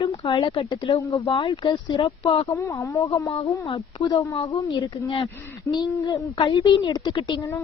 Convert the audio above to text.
காலகட்டத்தில் உங்கள் வாழ்க்கை சிறப்பாகவும் அமோகமாகவும் அற்புதமாகவும் இருக்குங்க. நீங்கள் கல்வின்னு எடுத்துக்கிட்டிங்கன்னா.